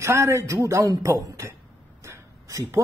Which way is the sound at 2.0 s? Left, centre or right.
Right.